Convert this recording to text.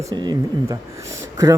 입니다. 그런.